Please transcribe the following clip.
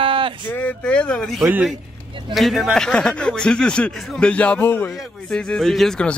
¿Qué pedo? Dije, oye, güey, me mató el ano, güey. Sí. De vu, güey. Sí. Oye, ¿quieres conocer?